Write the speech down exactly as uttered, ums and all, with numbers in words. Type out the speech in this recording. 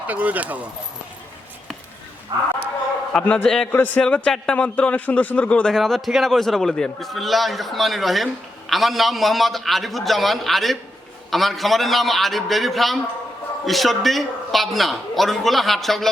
একটা গরু দেখাবো। আপনার যে এক করে সেল করে চারটা মাত্র অনেক সুন্দর সুন্দর গরু দেখেন, আপনার ঠিকানা পরিচয়টা বলে দিন। বিসমিল্লাহ রহমান রহিম। আমার নাম মোহাম্মদ আরিফুজ্জামান আরিফ। আমার খামারের নাম আরিফ ডেয়ারি ফার্ম, ঈশ্বরদী, পাবনা, অরণখোলা হাট সংলগ্ন।